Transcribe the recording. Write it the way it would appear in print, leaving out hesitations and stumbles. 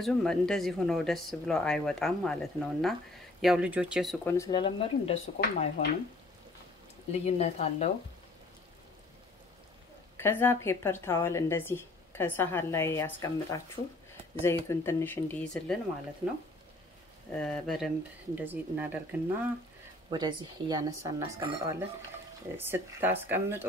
ብዙም እንደዚህ ሆኖ ደስ ብሎ አይወጣም ማለት ነው። እና ያው ልጆች የሱቁን ስለለመዱ እንደ ሱቁም አይሆንም፣ ልዩነት አለው። ከዛ paper towel እንደዚህ ከሳህን ላይ ያስቀምጣችሁ ዘይቱን ትንሽ እንዲይዝልን ማለት ነው። በደንብ እንደዚህ እናደርግና ወደዚህ እያነሳ እናስቀምጠዋለን። ስታስቀምጡ።